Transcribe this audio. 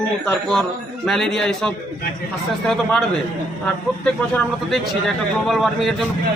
তারপর ম্যালেরিয়া, এসব আস্তে আস্তে হয়তো বাড়বে। আর প্রত্যেক বছর আমরা তো দেখছি যে একটা গ্লোবাল ওয়ার্মিংয়ের জন্য।